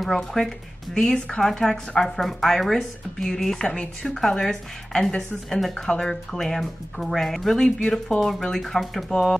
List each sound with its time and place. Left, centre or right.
0.0 s speech: centre
3.6 s speech: centre